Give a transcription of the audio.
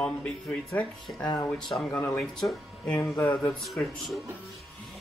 On BIG3 Tech, which I'm gonna link to in the description.